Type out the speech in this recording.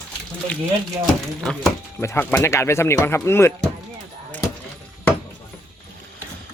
มันไปเย็นเดียว ไปพักบรรยากาศไปซ้ำนี่ก่อนครับ มันมืด